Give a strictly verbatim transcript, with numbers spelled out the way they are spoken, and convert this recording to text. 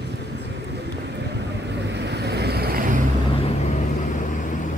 (no speech)